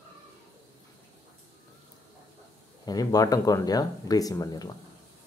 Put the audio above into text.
இனி bottom கோன்லேயும் greasing பண்ணிடலாம்.